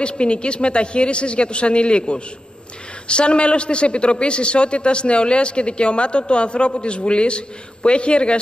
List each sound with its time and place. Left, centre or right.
0.2 s a man's voice: left